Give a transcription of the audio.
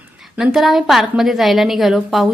नंतर आम्ही पार्कमध्ये जायला निघालो. पाहू.